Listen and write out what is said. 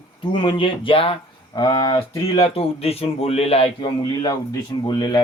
तू म्हणजे ज्या स्त्रीला तो उद्देशून बोललेला आहे किंवा मुलीला उद्देशून बोललेला आहे.